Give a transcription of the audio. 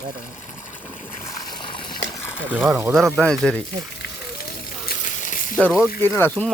இது வாரம் உதறத்தான் சரி. இந்த ரோக்கி என்னடா சும்மா.